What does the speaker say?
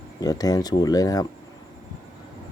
เดี๋ยวแทนสูตรเลยนะครับ